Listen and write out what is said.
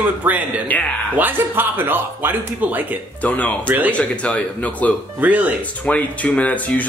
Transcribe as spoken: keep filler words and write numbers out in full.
With Brandon. Yeah. Why is it popping off? Why do people like it? Don't know. Really? I wish I could tell you. I have no clue. Really? It's twenty-two minutes usually.